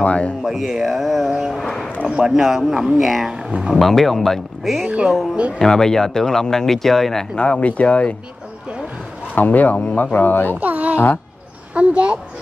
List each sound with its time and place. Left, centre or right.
0.0 s a sound: left
0.4 s speech: centre
1.6 s a sound: centre
2.0 s speech: centre
5.3 s speech: right
5.6 s speech: centre
7.3 s speech: left
9.3 s speech: left
10.6 s speech: right